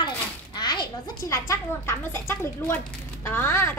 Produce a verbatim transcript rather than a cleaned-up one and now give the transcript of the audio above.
Này này. Đấy, nó rất chi là chắc luôn, cắm nó sẽ chắc lịch luôn. Đó.